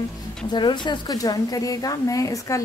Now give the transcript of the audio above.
ज़रूर से उसको ज्वाइन करिएगा। मैं इसका